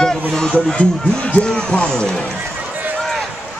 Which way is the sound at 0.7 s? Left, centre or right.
Centre.